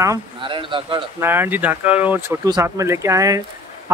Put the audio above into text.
नारायण धाकड़। नारायण जी धाकड़ और छोटू साथ में लेके आए हैं।